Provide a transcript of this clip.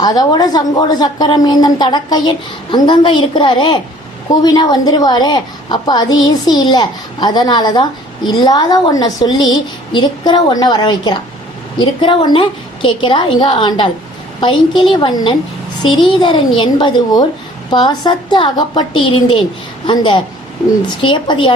அதோட சங்கோடு சக்கரம் ஏந்தம் தடக்கையன் அங்கங்க இருக்கிறாரே, கூவினா வந்துருவாரே. அப்ப அது ஈஸி இல்லை. அதனால தான் இல்லாத ஒன்றை சொல்லி இருக்கிற ஒன்றை வர வைக்கிறான், இருக்கிற ஒன்றை கேட்கிறா இங்க ஆண்டாள். பைங்கிளி வண்ணன் சிறீதரன் என்பது ஓர் பாசத்து அகப்பட்டு இருந்தேன். அந்த ஸ்ரீபதி.